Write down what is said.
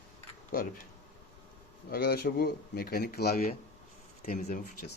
Garip. Arkadaşlar, bu mekanik klavye temizleme fırçası.